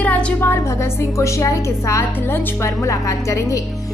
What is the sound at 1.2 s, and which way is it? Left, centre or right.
Music, left.